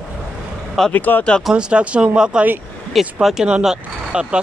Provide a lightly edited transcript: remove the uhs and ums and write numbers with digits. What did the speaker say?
Because the construction worker is working on a